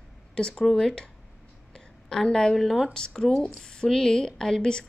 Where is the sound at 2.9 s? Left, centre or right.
Centre.